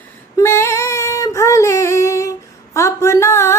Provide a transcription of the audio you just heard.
मैं भले अपना।